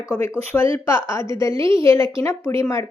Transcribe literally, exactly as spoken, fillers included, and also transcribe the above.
ಮಾಡ್ಕೋಬೇಕು. ಸ್ವಲ್ಪ ಹದದಲ್ಲಿ ಏಲಕ್ಕಿನ ಪುಡಿ ಮಾಡಿ.